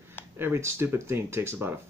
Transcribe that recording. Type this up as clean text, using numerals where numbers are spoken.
Every stupid thing takes about a